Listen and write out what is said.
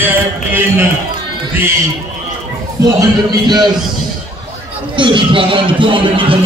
In the 400 meters, 30 rather, the 400 meter.